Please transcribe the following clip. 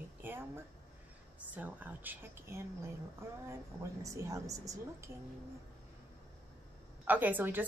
a.m. So I'll check in later on and we're gonna see how this is looking. Okay, so we just